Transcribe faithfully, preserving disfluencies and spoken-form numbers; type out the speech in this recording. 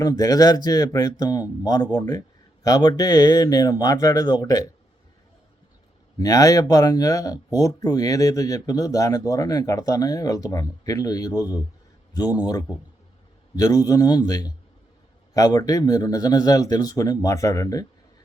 దిగజార్చే ప్రయత్నం మానుకోండి. కాబట్టి నేను మాట్లాడేది ఒకటే, న్యాయపరంగా కోర్టు ఏదైతే చెప్పిందో దాని ద్వారా నేను కడతానే వెళ్తున్నాను. టిల్ ఈరోజు జూన్ వరకు జరుగుతూనే ఉంది. కాబట్టి మీరు నిజ నిజాలు తెలుసుకొని మాట్లాడండి.